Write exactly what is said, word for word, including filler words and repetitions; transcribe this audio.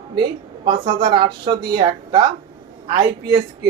আপনি পাঁচ হাজার আটশো দিয়ে একটা আইপিএস।